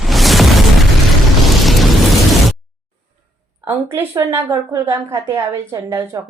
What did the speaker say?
અંકલેશ્વરના ગડખોલ ગામ ખાતે આવેલ ચંડાલ ચોકડી.